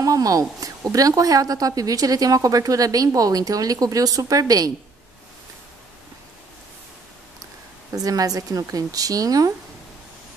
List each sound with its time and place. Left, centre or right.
0.0 s a woman's voice: right
7.9 s a woman's voice: right